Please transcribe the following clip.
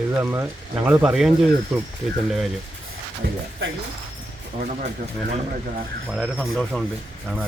ഇത് തന്ന് ഞങ്ങൾ പറയുകയും ചെയ്തു എപ്പോഴും ടീച്ചറിന്റെ കാര്യം. അങ്ങനെ വളരെ സന്തോഷമുണ്ട്. കാണാൻ.